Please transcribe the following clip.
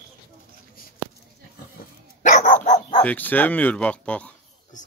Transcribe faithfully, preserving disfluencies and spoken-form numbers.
Pek sevmiyor bak bak.